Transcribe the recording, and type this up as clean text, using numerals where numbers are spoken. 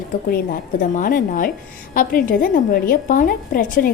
இருக்கக்கூடிய இந்த அற்புதமான நாள் அப்படின்றது நம்மளுடைய பண பிரச்சனை.